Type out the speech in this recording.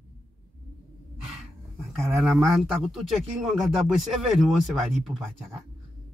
Nankala na manta kuti ucheckingo ngadabwe 7 bonse balipo pacha ka.